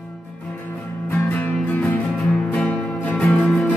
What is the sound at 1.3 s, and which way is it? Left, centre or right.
Music, left.